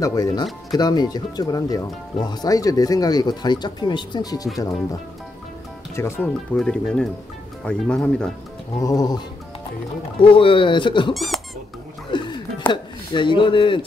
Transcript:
다고 해야 되나? 그 다음에 이제 흡접을 한대요. 와, 사이즈 내 생각에 이거 다리 쫙 피면 10cm 진짜 나온다. 제가 손 보여드리면은 아, 이만합니다. 오, 야, 잠깐. 야, 이거는.